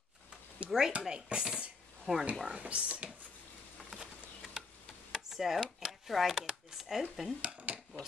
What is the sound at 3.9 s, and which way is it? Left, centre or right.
Insect, centre.